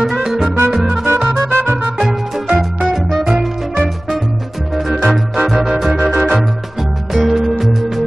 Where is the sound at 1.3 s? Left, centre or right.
Right.